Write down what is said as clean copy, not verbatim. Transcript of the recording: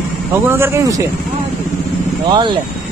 ભગુનગર કયું છે? હાલ.